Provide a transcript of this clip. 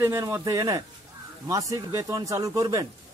মধ্যে এনে মাসিক বেতন চালু করবেন।